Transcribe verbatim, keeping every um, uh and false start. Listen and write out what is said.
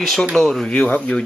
Short little review, hope you.